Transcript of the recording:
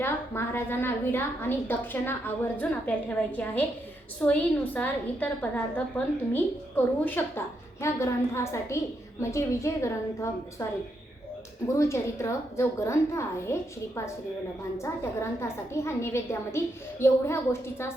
महाराजांना विडा आणि दक्षिणा आवर्जून आपल्याला ठेवायची आहे. सोयीनुसार इतर पदार्थ पण तुम्ही करू शकता. ह्या ग्रंथासाठी म्हणजे विजय ग्रंथ, सॉरी, गुरुचरित्र जो ग्रंथ आहे श्रीपाद श्रीवल्लभांचा, त्या ग्रंथासाठी ह्या नैवेद्यामध्ये एवढ्या गोष्टीचा.